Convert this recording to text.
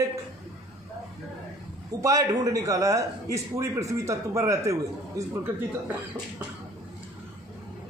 एक उपाय ढूंढ निकाला है इस पूरी पृथ्वी तत्व पर रहते हुए, इस प्रकृति।